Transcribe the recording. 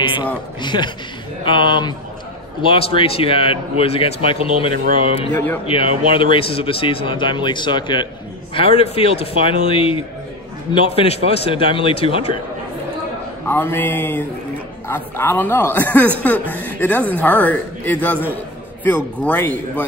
What's up? Last race you had was against Michael Norman in Rome. Yep. You know, one of the races of the season on Diamond League circuit. How did it feel to finally not finish first in a Diamond League 200? I mean, I don't know. It doesn't hurt. It doesn't feel great, but